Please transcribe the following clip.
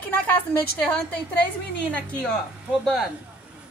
Aqui na Casa do Mediterrâneo tem três meninas aqui, ó, roubando.